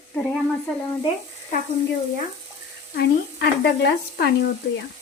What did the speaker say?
तर ह्या मसाल्यामध्ये टाकून घेऊया आणि अर्धा ग्लास पाणी ओतूया.